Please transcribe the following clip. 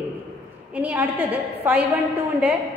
ഇനി അടുത്തത് 512-ന്റെ.